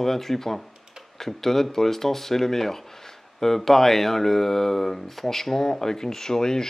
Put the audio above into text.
28 points. Cryptonaut, pour l'instant, c'est le meilleur. Pareil, hein, franchement, avec une souris, je